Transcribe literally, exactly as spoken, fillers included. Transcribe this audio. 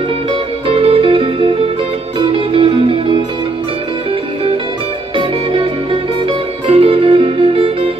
(no speech)